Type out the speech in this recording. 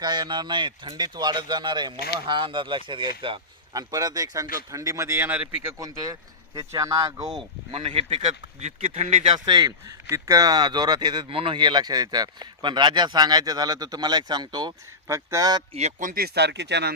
काय येणार नाही, थंडीच वाढत जाणार आहे, म्हणून हा अंदाज लक्षात घ्यायचा. आणि परत एक सांगतो, थंडीमध्ये येणारे पिकं कोणते? हे चना, गहू. म्हणून हे पिकं जितकी थंडी जास्त येईल तितकं जोरात येतात, म्हणून हे लक्षात यायचं. पण राज्यात सांगायचं झालं तर तुम्हाला एक सांगतो, फक्त 29 तारखेच्या नंतर.